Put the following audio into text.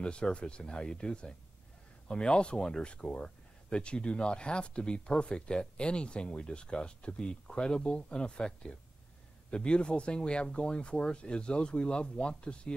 The surface in how you do things. Let me also underscore that you do not have to be perfect at anything we discuss to be credible and effective. The beautiful thing we have going for us is those we love want to see